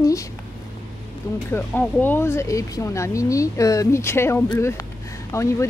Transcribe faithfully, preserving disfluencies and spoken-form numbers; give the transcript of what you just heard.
Donc euh, en rose, et puis on a Minnie, euh, Mickey en bleu. Alors, au niveau